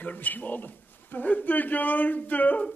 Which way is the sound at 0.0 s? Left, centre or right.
Left.